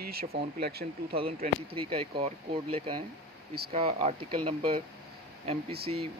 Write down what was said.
Chiffon collection 2023 का एक और कोड लेकर आए। इसका article number MPC।